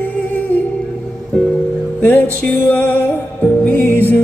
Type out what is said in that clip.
That you are the reason.